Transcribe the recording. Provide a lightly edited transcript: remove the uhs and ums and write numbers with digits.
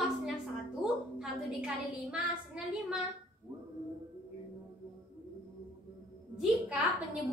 Hasilnya 1, 1 dikali 5 hasilnya 5. Jika